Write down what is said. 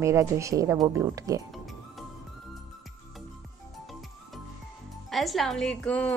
मेरा जो शेर है वो भी उठ गया। अस्सलाम वालेकुम।